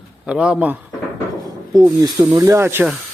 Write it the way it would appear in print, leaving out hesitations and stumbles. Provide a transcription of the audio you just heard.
Рама повністю нуляча.